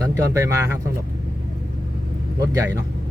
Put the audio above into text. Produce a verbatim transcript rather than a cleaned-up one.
สัญจรไปมาครับสำหรับ รถใหญ่เนาะ